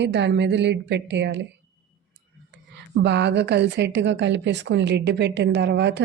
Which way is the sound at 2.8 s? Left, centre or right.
Right.